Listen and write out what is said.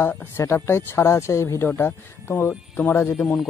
Set আপটাই ছাড়া আছে এই ভিডিওটা। তো তোমরা যদি মন